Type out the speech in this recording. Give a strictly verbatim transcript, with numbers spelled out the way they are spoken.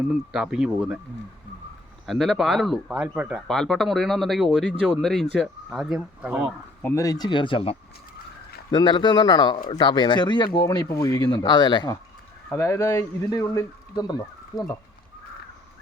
വീണ്ടും ടാപ്പിങ് പോകുന്നത്. എന്നാലേ പാലുള്ളൂ. പാൽപ്പട്ട. പാൽപ്പട്ട മുറിയണമെന്നുണ്ടെങ്കിൽ ഒരു ഇഞ്ച്, ഒന്നര ഇഞ്ച്. ആദ്യം ആ, ഒന്നര ഇഞ്ച് കയറി ചെല്ലണം. ഇത് നിലത്ത് നിന്നുകൊണ്ടാണോ ടാപ്പ് ചെയ്യുന്നത്? ചെറിയ ഗോവണി ഇപ്പോൾ ഉപയോഗിക്കുന്നുണ്ട്. അതെ അല്ലേ? ആ, അതായത് ഇതിന്റെ ഉള്ളിൽ ഇതുണ്ടല്ലോ, ഇതുണ്ടോ?